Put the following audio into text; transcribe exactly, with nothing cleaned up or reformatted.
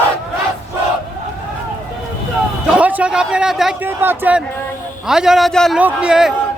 দর্শক, আপনারা দেখতেই পাচ্ছেন হাজার হাজার লোক নিয়ে।